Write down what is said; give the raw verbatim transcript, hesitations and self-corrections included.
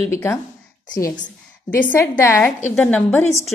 Become three x. They said that if the number is